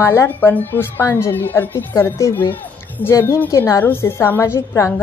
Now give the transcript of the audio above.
माल्यार्पण पुष्पांजलि अर्पित करते हुए जय भीम के नारों से सामाजिक प्रांगण।